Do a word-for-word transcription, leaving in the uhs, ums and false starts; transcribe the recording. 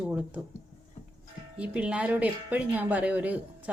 കൊടുത്തു. ഈ പിള്ളേരോട് എപ്പോഴും ഞാൻ പറയും, ഒരു.